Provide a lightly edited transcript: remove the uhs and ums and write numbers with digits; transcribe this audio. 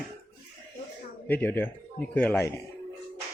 เฮ้ยเดี๋ยวเดี๋ยวนี่คืออะไรเนี่ย